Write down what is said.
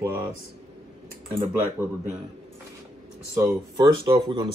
Plies and the black rubber band. So first off, we're going to